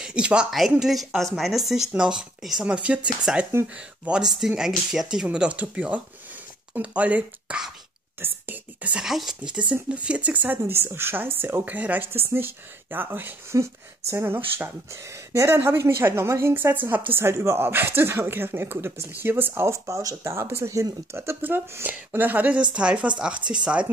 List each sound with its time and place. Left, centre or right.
0.0 s speech: centre
4.2 s speech: centre
8.2 s a sound: right
9.0 s speech: centre